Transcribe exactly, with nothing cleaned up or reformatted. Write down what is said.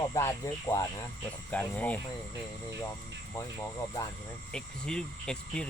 รอบด้านเยอะกว่านะ ประสบการณ์ไง คนมองไม่ไม่ไม่ยอมไม่มองรอบด้านใช่ไหม Experience.